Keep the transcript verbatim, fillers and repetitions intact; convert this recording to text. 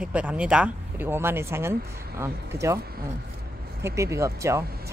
택배 갑니다. 그리고 오만 원 이상은 어, 그죠? 어, 택배비가 없죠.